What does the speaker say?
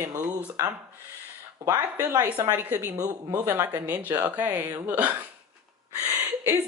Moves. Why I feel like somebody could be moving like a ninja. Okay, look. It's